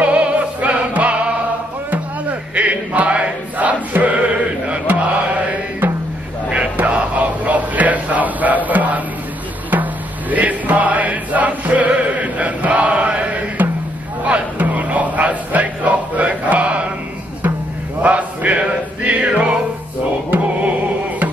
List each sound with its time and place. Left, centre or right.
0.0 s music: right
6.5 s music: right
10.3 s chant: right
14.2 s music: right
18.0 s music: right